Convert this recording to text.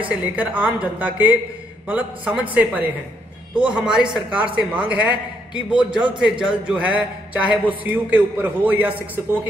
से लेकर आम जनता के मतलब समझ से परे हैं। तो हमारी सरकार से मांग है कि वो जल्द से जल्द जो है, चाहे वो सीयू के ऊपर हो या शिक्षकों की।